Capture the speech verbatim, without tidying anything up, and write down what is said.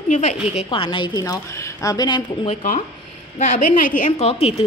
Như vậy vì cái quả này thì nó à, bên em cũng mới có. Và ở bên này thì em có kỷ tử.